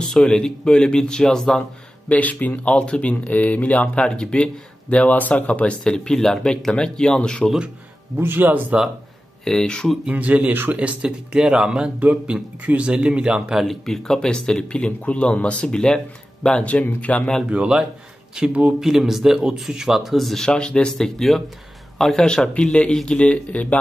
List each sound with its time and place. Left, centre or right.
0.2 s speech: centre
2.0 s speech: left
8.2 s speech: right
9.4 s speech: centre
10.0 s speech: right
12.0 s speech: right
13.6 s speech: centre; by 17.2 s left
17.5 s speech: centre
18.8 s speech: centre; by 23.8 s left